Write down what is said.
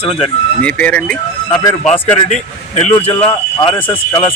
జరిగింది. మీ పేరండి? నా పేరు భాస్కర్ రెడ్డి, నెల్లూరు జిల్లా ఆర్ఎస్ఎస్ కళా.